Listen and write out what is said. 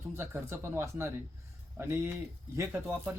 तुमचा खर्च पण वाचणार आहे आणि हे खत वापरले.